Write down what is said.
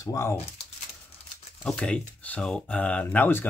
Wow. Okay, so now it's